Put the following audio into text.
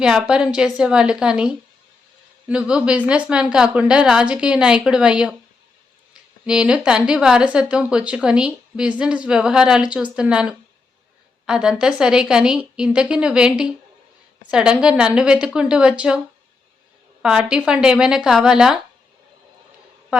వ్యాపారం చేసేవాళ్ళు కానీ నువ్వు బిజినెస్ మ్యాన్ కాకుండా రాజకీయ నాయకుడు అయ్యావు. నేను తండ్రి వారసత్వం పుచ్చుకొని బిజినెస్ వ్యవహారాలు చూస్తున్నాను. అదంతా సరే కానీ ఇంతకీ నువ్వేంటి సడన్గా నన్ను వెతుక్కుంటూ వచ్చావు? పార్టీ ఫండ్ ఏమైనా కావాలా?